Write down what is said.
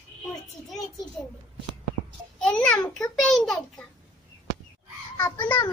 മുറിച്ചിട്ട് വെച്ചിട്ടുണ്ട്. ഇനി നമുക്ക് പെയിന്റ് അടിക്കാം. അപ്പൊ.